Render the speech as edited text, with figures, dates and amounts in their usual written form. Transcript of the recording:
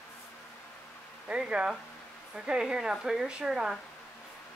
There you go. Okay, here now, put your shirt on.